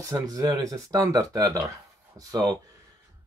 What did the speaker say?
And there is a standard adder. So.